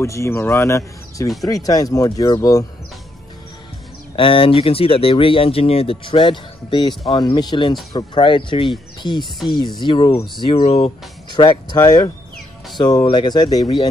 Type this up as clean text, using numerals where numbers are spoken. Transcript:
OG Maranna to be 3 times more durable. And you can see that they re-engineered the tread based on Michelin's proprietary PC00 track tire. So like I said, they